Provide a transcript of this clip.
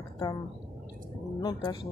Там, ну, даже.